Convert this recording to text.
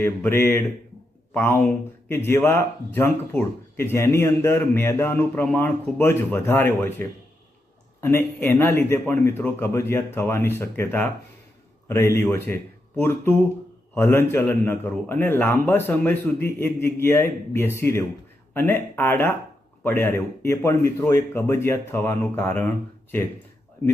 Bread, પાઉં કે જેવા junk food કે જેની અંદર મેદાનું પ્રમાણ ખૂબ જ વધારે હોય છે અને એના લીધે પણ મિત્રો કબજિયાત થવાની શક્યતા રહેલી હોય છે. પૂરતું હલનચલન ન કરવું અને લાંબા સમય સુધી એક જગ્યાએ બેસી રહેવું અને આડા પડ્યા રહેવું એ પણ મિત્રો એક કબજિયાત થવાનું કારણ છે.